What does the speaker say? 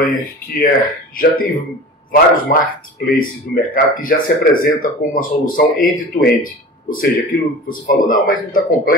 Que já tem vários marketplaces no mercado que já se apresenta como uma solução end-to-end. Ou seja, aquilo que você falou, não, mas não está completo.